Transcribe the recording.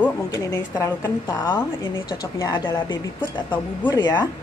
Mungkin ini terlalu kental. Ini cocoknya adalah baby food atau bubur ya.